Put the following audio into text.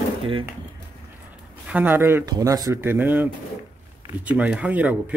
이렇게 하나를 더 놨을 때는 이치마이 항이라고.